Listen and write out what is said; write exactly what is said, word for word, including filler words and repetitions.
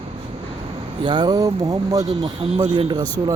யாரோ முகம்மது முஹம்மது என்று ரசூலா.